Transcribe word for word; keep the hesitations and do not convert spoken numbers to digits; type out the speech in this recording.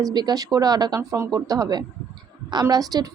বিকাশ করে order confirm করতে হবে। আমরা স্টেড।